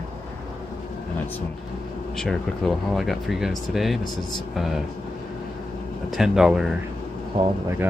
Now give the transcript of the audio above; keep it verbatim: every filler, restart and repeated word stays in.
And I just want to share a quick little haul I got for you guys today. This is uh, a ten dollar haul that I got.